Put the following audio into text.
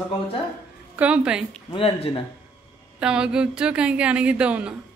କହୁଛ? କଣ ପାଇଁ? ମୁଁ ଜାଣିଛି ନା। ତମ ଗୁପଚୁପ କାହିଁକି ଆଣିକି ଦଉନ?